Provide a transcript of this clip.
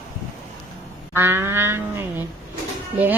Ay. Liang.